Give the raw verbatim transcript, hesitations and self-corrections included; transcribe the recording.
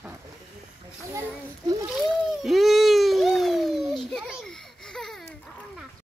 Yee!